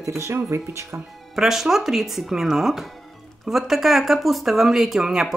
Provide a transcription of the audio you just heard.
Режим выпечка. Прошло 30 минут. Вот такая капуста в омлете у меня